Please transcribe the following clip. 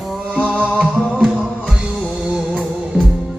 ออยู่